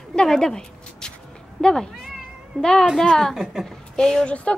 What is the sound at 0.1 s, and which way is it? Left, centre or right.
A woman's voice, centre.